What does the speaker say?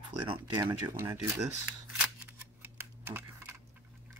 Hopefully I don't damage it when I do this. Okay.